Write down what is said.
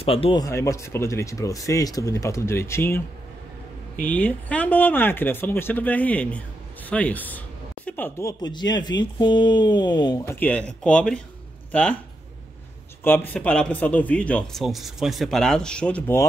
Dissipador, aí mostra o dissipador direitinho pra vocês, tudo limpar tudo direitinho. E é uma boa máquina, só não gostei do VRM. Só isso. O dissipador podia vir com... Aqui é cobre, tá? Cobre separar o processador vídeo, ó. São fãs separados, show de bola.